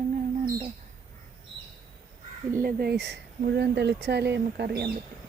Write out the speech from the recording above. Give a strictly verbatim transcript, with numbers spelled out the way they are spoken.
കാണുന്നുണ്ടോ? ഇല്ല ഗൈസ്, മുഴുവൻ തെളിച്ചാലേ നമുക്കറിയാൻ പറ്റും.